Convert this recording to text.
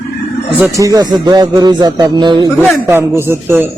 আচ্ছা ঠিক আছে, দোয়া করি যাতে আপনি গোস পান, গোসের তো।